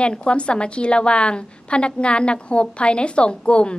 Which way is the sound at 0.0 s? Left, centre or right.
Left.